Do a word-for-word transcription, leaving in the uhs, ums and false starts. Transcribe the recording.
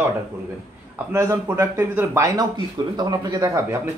Order করবেন। আপনারা যখন প্রোডাক্টের ভিতরে by now click করবেন, তখন আপনাকে দেখাবে আপনি।